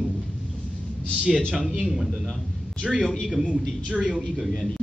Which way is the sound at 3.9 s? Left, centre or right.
Right.